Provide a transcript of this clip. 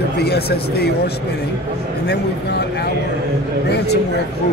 Be SSD or spinning. And then we've got our ransomware crew.